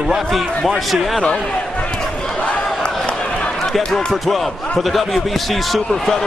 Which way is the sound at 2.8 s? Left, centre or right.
Left.